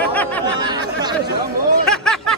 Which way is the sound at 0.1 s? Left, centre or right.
Centre.